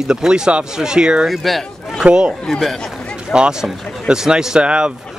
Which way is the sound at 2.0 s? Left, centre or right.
Right.